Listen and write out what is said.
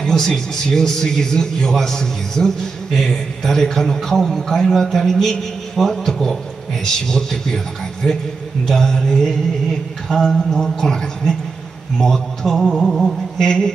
要するに強すぎず弱すぎず、誰かの顔を迎えるあたりにふわっとこう、絞っていくような感じで、誰かのこんな感じね、もとへ。